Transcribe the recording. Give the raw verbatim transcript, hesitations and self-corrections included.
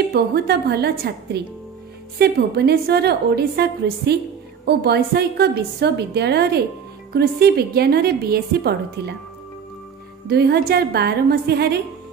ବହୁତ ଭଲ ଛାତ୍ରୀ। ସେ ଭୁବନେଶ୍ୱର ଓଡ଼ିଶା କୃଷି ଓ ବୈଷୟିକ ବିଶ୍ୱବିଦ୍ୟାଳୟରେ କୃଷି ବିଜ୍ଞାନରେ ବିଏସ୍ସି ପଢ଼ୁଥିଲା। ଦୁଇ ହଜାର ବାର ମସିହାରେ।